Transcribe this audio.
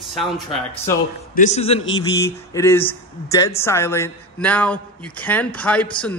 Soundtrack. So this is an EV. It is dead silent. Now you can pipe some